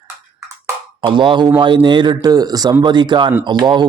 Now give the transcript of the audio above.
അള്ളാഹുവുമായി നേരിട്ട് സംവദിക്കാൻ, അള്ളാഹു.